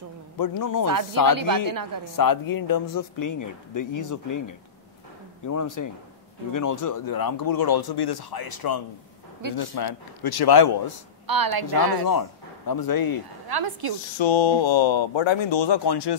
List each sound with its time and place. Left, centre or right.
0.4 s a man's voice: left
1.4 s speech: right
2.1 s a man's voice: left
5.5 s a man's voice: left
11.2 s speech: right
11.6 s a man's voice: left
13.5 s speech: right
14.1 s speech: left